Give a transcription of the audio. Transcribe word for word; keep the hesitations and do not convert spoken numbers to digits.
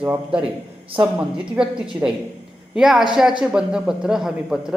जबाबदारी संबंधित व्यक्तीची राहील. या आशयाचे बंधपत्र, हमीपत्र.